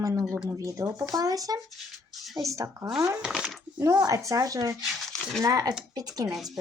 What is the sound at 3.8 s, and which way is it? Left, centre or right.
A child's voice, right.